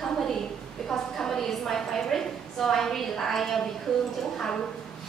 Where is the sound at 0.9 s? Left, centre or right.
Centre.